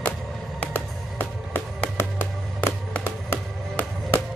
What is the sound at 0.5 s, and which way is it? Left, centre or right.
Music, left.